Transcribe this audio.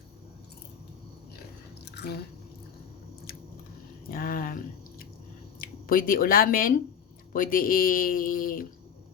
Yan. Pwede ulamin, pwede.